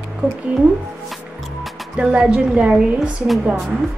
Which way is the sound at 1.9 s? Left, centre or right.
Centre.